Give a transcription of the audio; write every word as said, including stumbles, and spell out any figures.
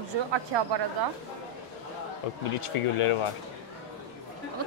Akihabara'da. Bak, Bleach figürleri var. Ama